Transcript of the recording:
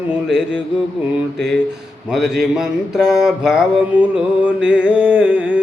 మొదటి మంత్ర భావములోనే.